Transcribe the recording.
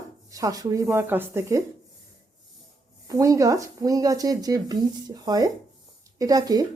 শাশুড়ি মার কাছ থেকে। পুঁই গাছের যে বীজ হয় এটাকে।